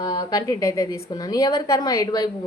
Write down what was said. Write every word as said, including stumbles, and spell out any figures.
Content అయితే తీసుకున్నాను. ఎవరి కర్మ ఎటువైపు.